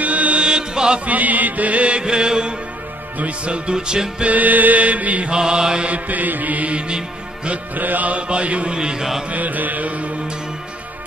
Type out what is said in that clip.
Cât va fi de greu, noi să-l ducem pe Mihai pe inimi către Alba Iulia mereu.